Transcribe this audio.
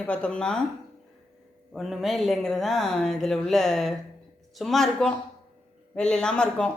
பார்த்தோம்னா ஒன்றுமே இல்லைங்கிறது தான் இதில் உள்ள. சும்மா இருக்கும், வேலை இல்லாமல் இருக்கும்.